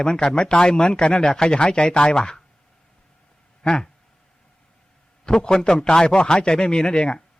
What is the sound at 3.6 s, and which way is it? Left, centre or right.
Speech, centre.